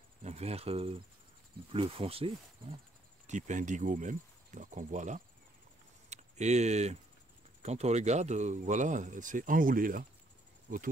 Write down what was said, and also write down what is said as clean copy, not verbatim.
Un vert bleu foncé, hein, type indigo même, qu'on voit là. Et quand on regarde, voilà, elle s'est enroulée là, autour.